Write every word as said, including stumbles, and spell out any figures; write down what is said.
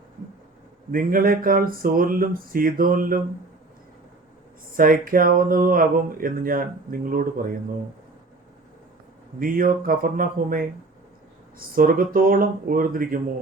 നിങ്ങളെക്കാൾ സോരിലും സീദോനിലും സഹിക്കാവുന്നതാകും എന്ന് ഞാൻ നിങ്ങളോട് പറയുന്നു. നീയോ കഫർന്നഹൂമേ, സ്വർഗത്തോളം ഉയർന്നിരിക്കുമോ?